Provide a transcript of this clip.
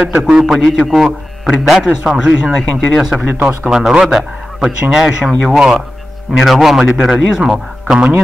Такую политику предательством жизненных интересов литовского народа, подчиняющим его мировому либерализму, коммунизму.